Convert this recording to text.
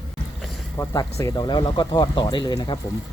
พอตักเศษออกแล้วเราก็ทอดต่อได้เลยนะครับผม